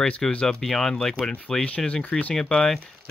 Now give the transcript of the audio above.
Price goes up beyond like what inflation is increasing it by,